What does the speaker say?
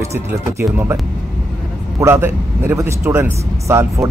യൂണിവേഴ്സിറ്റിയിൽ എത്തിച്ചേരുന്നുണ്ട്. കൂടാതെ നിരവധി സ്റ്റുഡൻസ് സാൽഫോർഡ്